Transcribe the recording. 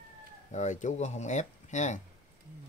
Rồi chú cũng không ép ha.